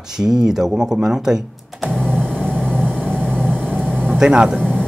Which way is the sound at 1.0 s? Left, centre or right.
Centre.